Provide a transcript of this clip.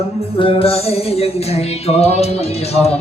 ำอะไรยังไงก็ยอม